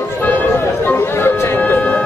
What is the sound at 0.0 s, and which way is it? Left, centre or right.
Music, left.